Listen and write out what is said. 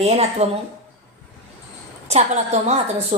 దీనత్వము, చపలత్వము అతను.